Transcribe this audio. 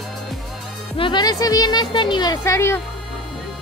Me parece bien este aniversario.